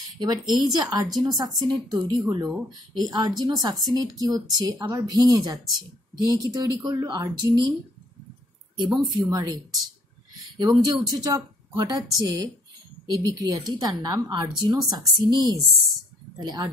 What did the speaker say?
এবার এই যে আর্জিনোসাকসিনেট তৈরি হলো, এই আর্জিনোসাকসিনেট কি হচ্ছে, আবার ভেঙে যাচ্ছে। ভেঙে কি তৈরি করলো? আর্জিনিন এবং ফিউমারেট। এবং যে উৎসেচক ঘটাচ্ছে এই বিক্রিয়াটি তার নাম আর্জিনোসাকসিনেজ। তাহলে।